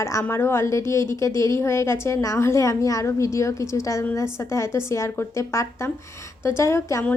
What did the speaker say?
আর আমারও অলরেডি এইদিকে দেরি হয়ে গেছে, না হলে আমি আরও ভিডিও কিছুটা তোমাদের সাথে হয়তো শেয়ার করতে পারতাম। তো যাই হোক, কেমন।